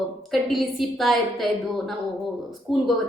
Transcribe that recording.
ಕಡ್ಡಿಲಿ ಸೀಪ್ತಾ ಇರ್ತಾ ಇದ್ವು ನಾವು ಸ್ಕೂಲ್ಗೆ ಹೋಗೋ.